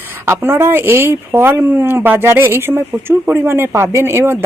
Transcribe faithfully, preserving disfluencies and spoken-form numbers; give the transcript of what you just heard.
আপনারা এই ফল বাজারে এই সময় প্রচুর পরিমাণে পাবেন এবং।